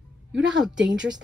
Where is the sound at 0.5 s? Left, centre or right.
Centre.